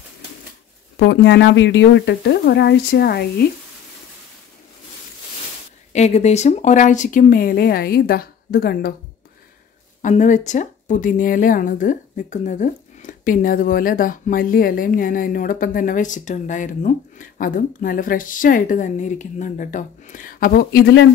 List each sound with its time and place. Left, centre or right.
0.9 s speech: left
5.9 s speech: left
10.0 s speech: left